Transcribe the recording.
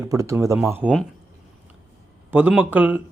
ஏற்படுத்தும் விதமாகவும் பொதுமக்கள்.